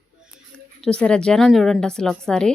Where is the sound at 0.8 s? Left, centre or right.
Centre.